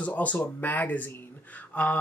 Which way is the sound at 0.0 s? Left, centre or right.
Left.